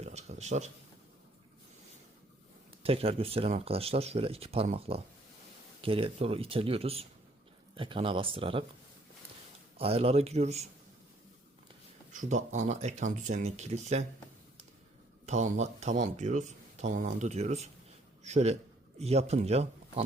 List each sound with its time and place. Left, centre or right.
0.0 s a sound: right
2.8 s speech: right
9.7 s speech: right
12.1 s speech: right
15.3 s a man's voice: right